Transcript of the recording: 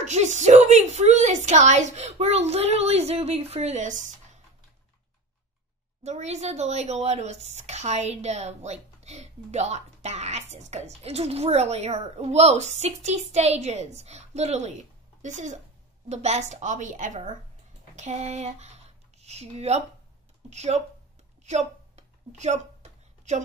Just zooming through this, guys. We're literally zooming through this. The reason the Lego one was kind of like not fast is because it's really hurt. Whoa, 60 stages. Literally. This is the best obby ever. Okay. Jump, jump, jump, jump, jump.